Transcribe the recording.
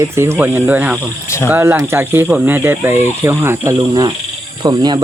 FC ทุกคนกันด้วยนะครับผม ใช่ ก็หลังจากที่ผมเนี่ยได้ไปเที่ยวหาตะลุงนะผมเนี่ย